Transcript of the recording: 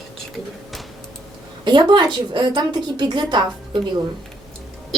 Чикенів. Я бачив, там такий підлітав по білому.